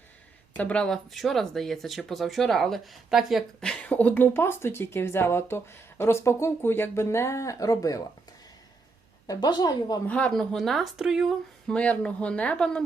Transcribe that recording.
Це брала вчора, здається, чи позавчора, але так як одну пасту тільки взяла, то розпаковку якби не робила. Бажаю вам гарного настрою, мирного неба над